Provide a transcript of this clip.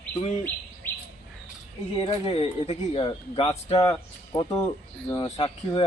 তুমি এই যে এর আগে এতে কি গাছটা কত সাক্ষী হয়ে।